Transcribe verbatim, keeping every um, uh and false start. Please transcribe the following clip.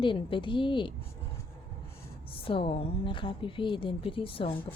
เด่นไปที่ สองนะคะพี่ๆเด่นไปที่สองกับ